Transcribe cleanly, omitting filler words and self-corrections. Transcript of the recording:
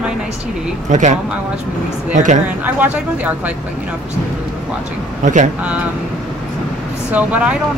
My nice TV. Okay. Home. I watch movies there. Okay. And I go to the ArcLight, but you know, for something really worth watching. Okay. So, but I don't.